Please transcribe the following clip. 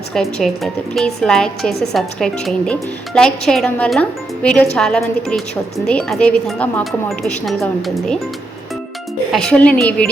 Subscribe చేయట్లేదు. Please like చేసి subscribe చేయండి. లైక్ చేయడం వల్ల వీడియో చాలామందికి రీచ్ అవుతుంది. అదేవిధంగా మాకు మోటివేషనల్గా ఉంటుంది. యాక్చువల్ నేను ఈ వీడియో